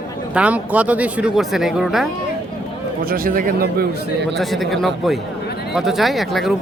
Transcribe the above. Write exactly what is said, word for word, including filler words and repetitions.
দাম কত দিয়ে শুরু করছেন এই গরুটা? পঁচাশি থেকে নব্বই উঠছে। পঁচাশি থেকে নব্বই। কত চাই? এক লাখের।